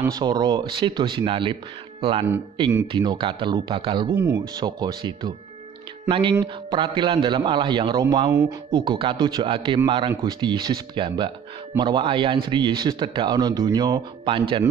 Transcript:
Sangsara seda sinalib lan ing dina katelu bakal wungu saka seda. Nanging pratelan dalem Allah Yang Rama mau uga katujokake marang Gusti Yesus piyambak. Menawa ayan Sri Yesus tedhak ana donya pancen.